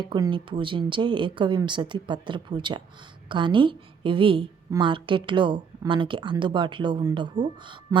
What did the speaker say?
వినాయకుడిని పూజించే ఏకవింశతి పత్ర పూజ. కానీ ఇవి మార్కెట్లో మనకి అందుబాటులో ఉండవు.